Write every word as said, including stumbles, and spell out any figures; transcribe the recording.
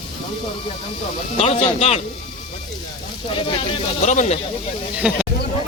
ત્રણસો ત્રણ, બરોબર ને?